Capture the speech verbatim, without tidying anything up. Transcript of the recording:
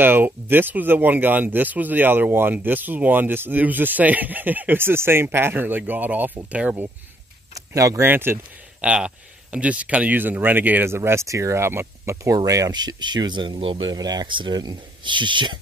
So this was the one gun, this was the other one, this was one, this, it was the same, it was the same pattern, like god awful, terrible. Now granted, uh, I'm just kind of using the Renegade as a rest here. Uh, my, my poor Ram, she, she was in a little bit of an accident, and she, she,